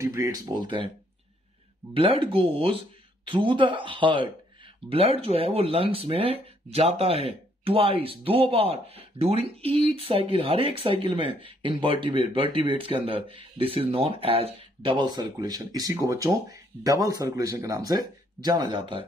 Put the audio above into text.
Vertebrates बोलते हैं। Blood goes through the heart, blood जो है वो लंग्स में जाता है ट्वाइस, दो बार, during each cycle, हर एक साइकिल में, इन वर्टिब्रेट्स के अंदर। This is known as double circulation. इसी को बच्चों डबल सर्कुलेशन के नाम से जाना जाता है।